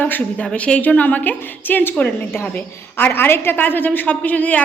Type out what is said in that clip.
অসুবিধা হবে, সেই জন্য আমাকে চেঞ্জ করে নিতে হবে। আর আরেকটা কাজ হচ্ছে, আমি সব কিছু যদি